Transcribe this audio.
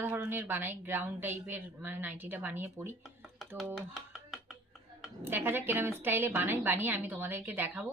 ধরনের বানাই, গ্রাউন্ড টাইপের মানে নাইটিটা বানিয়ে পরি। তো দেখা যাক কিরম স্টাইলে বানাই, বানিয়ে আমি তোমাদেরকে দেখাবো।